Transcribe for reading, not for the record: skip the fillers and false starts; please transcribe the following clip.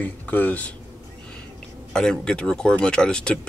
Because I didn't get to record much. I just took